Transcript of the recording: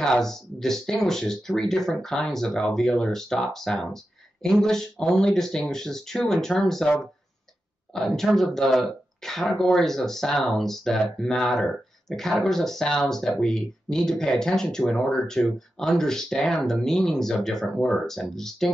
Distinguishes three different kinds of alveolar stop sounds. English only distinguishes two in terms of the categories of sounds that matter, the categories of sounds that we need to pay attention to in order to understand the meanings of different words and